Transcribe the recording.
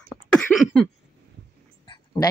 Да.